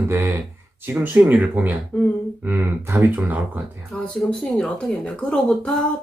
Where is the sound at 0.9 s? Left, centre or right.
Centre.